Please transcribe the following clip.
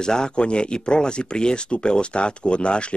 Bezakonje i prolazi prijestupe ostatku od.